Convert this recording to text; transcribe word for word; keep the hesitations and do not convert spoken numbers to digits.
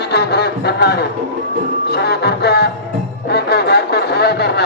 K group Ponnadi, Shri Durga P K Barkur Sudhakar.